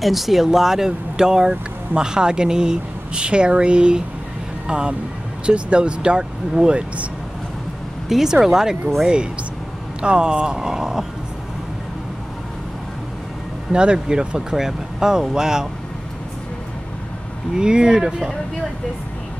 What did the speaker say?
And see a lot of dark mahogany, cherry, just those dark woods. These are a lot of grays. Aw. Another beautiful crib. Oh, wow. Beautiful. Yeah, it would be like this pink.